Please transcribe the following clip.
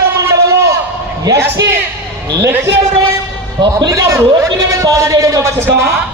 మండలంలో ST lecturer పై public road మీద దాడి చేయడం ఖచ్చితమా?